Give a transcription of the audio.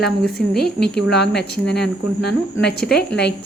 ఇలా ముగిసింది. మీకు ఈ వ్లాగ్ నచ్చిందని అనుకుంటున్నాను. నచ్చితే లైక్.